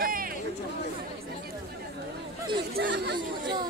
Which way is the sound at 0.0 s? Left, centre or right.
Right.